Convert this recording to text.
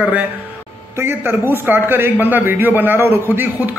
कर रहे हैं। तो ये तरबूज काट कर एक बंदा वीडियो बना रहा है और खुद ही खुद।